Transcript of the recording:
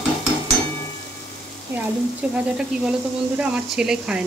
এই আলু উচ্ছে ভাজাটা কী বলো তো বন্ধুরা, আমার ছেলে খায়।